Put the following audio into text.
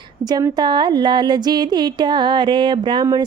જમતા લાલજી દીઠા રે. બ્રાહ્મણ.